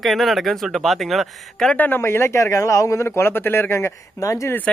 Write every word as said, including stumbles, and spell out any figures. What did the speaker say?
என்ன நடக்குதுன்னு சொல்லிட்டு பார்த்தீங்கன்னா, கரெக்டாக நம்ம இலக்கியா இருக்காங்களா, அவங்க வந்து குழப்பத்திலே இருக்காங்க. இந்த அஞ்சலி.